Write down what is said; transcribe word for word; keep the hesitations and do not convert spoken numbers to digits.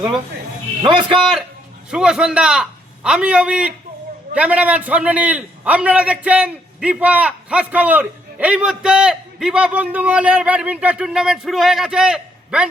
নমস্কার, শুভ সন্ধ্যা। আমি অমিত, ক্যামেরাম্যান স্বর্ণনীল। আপনারা দেখছেন দীপা খাস খবর। এই মুহূর্তে দীপা বন্ধু মহলের ব্যাডমিন্টন টুর্নামেন্ট শুরু হয়ে গেছে।